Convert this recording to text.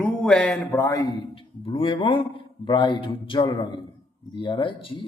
Blue and bright, blue এবং bright, উজ্জ্বল রঙের, BRIGHT।